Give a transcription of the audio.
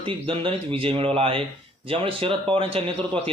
दणदणीत विजय मिळवला आहे, ज्यामुळे शरद पवार यांच्या नेतृत्वातील.